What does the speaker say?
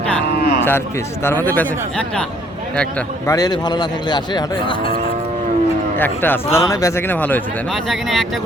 4 piece, তার মধ্যে বেচা একটা। একটা। বাড়ি হলে ভালো না থাকলে আসে হাটে? একটা আছে, তার মানে বেচা কিনা ভালো হয়েছে, তাই না? বাচ্চা কিনা একটা।